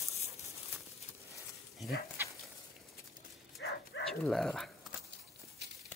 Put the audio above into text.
Miren. Chulada.